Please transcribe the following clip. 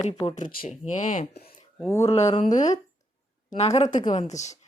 போட்டுருச்சு. ஏன்? ஊர்லேருந்து நகரத்துக்கு வந்துச்சு.